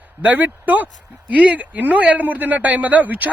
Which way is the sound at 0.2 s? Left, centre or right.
Right.